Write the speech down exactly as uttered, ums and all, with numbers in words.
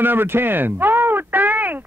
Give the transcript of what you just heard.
Number ten. Oh, thanks.